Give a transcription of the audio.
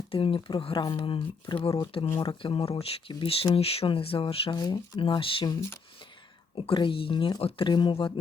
Негативні програми, привороти, мороки, морочки. Більше ніщо не заважає нашій Україні отримувати.